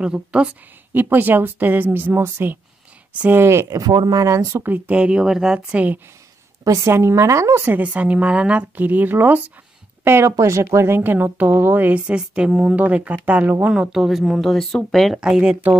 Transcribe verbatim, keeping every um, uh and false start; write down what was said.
Productos y pues ya ustedes mismos se, se formarán su criterio, ¿verdad? Se, pues se animarán o se desanimarán a adquirirlos. Pero pues recuerden que no todo es este mundo de catálogo, no todo es mundo de súper, hay de todo.